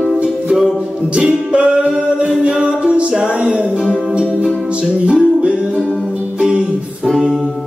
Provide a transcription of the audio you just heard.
Go deeper than your desires, and you will be free.